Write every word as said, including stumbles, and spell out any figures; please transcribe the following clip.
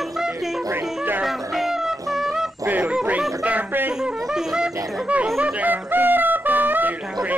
Ding, ding, dong, ding.